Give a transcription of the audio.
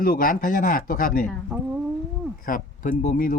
ลูกหลานพญานาคตัวครับนี่ ค่ะ โอ้ ครับเพิ่นบ่มี